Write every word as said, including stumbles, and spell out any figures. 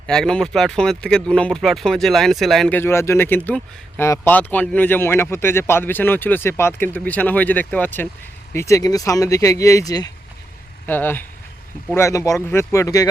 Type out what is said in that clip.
এক নম্বর প্ল্যাটফর্মের থেকে দু নম্বর প্ল্যাটফর্মের যে লাইন, সেই লাইনকে জোড়ার জন্য কিন্তু পাত কন্টিনিউ যে ময়নাপুর থেকে যে পাত বিছানো হচ্ছিলো, সে পাত কিন্তু বিছানো হয়েছে, দেখতে পাচ্ছেন। নিচে কিন্তু সামনের দিকে গিয়েই যে পুরো একদম বড় পুরো ঢুকে।